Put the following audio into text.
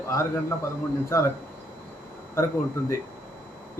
6 గంటల 13 నిమిషాలకు వరకు ఉంటుంది.